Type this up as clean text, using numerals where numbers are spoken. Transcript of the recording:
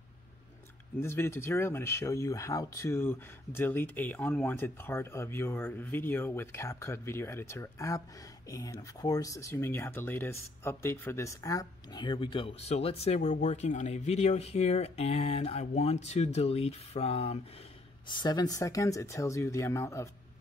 In this video tutorial, I'm going to show you how to delete a unwanted part of your video with CapCut Video Editor app. And of course, assuming you have the latest update for this app, here we go. So let's say we're working on a video here and I want to delete from 7 seconds. It tells you the amount of